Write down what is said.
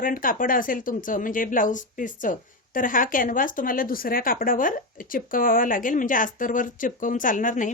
कापड असेल तुमचं, म्हणजे ब्लाऊज पीसचं, तर हा कॅनव्हास तुम्हाला दुसऱ्या कापडावर चिपकवावा लागेल, म्हणजे अस्तरवर चिपकवून चालणार नाही.